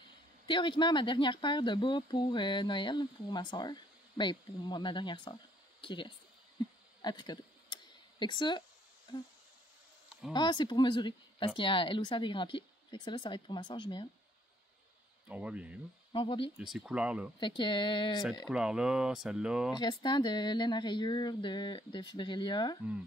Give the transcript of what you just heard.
Théoriquement, ma dernière paire de bas pour Noël, pour ma soeur. Ben, pour ma dernière soeur qui reste à tricoter. Fait que ça... Ah, c'est pour mesurer. Parce qu'elle aussi a des grands pieds. Fait que ça, là, ça va être pour ma soeur jumelle. On voit bien, là. On voit bien. Il y a ces couleurs-là. Fait que... Cette couleur-là, celle-là. Restant de laine à rayures de Fibrelia.